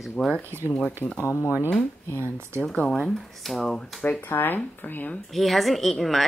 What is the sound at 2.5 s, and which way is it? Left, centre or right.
Speech, right.